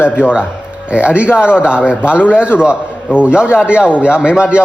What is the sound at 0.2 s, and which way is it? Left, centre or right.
A man's voice, right.